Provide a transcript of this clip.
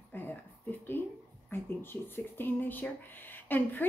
15. I think she's 16 this year. And pretty